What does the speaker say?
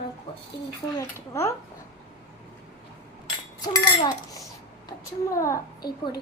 இஞ்சி பூண்டு எடுத்துக்கணும். பச்சை மிளகாய் போட்டு.